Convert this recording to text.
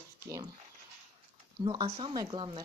Ну а самое главное,